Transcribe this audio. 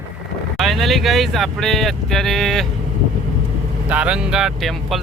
Finally guys, આપણે અત્યારે Taranga temple.